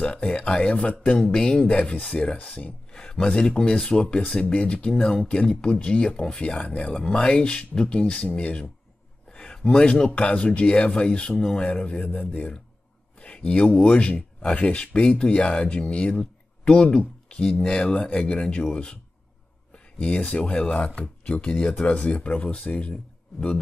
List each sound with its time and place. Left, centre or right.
0.0 s speech: left
6.9 s speech: centre